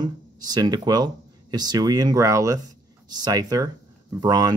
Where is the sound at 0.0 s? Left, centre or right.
Centre.